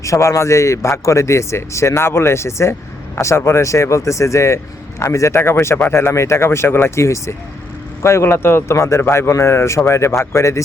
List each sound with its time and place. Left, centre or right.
0.0 s speech: left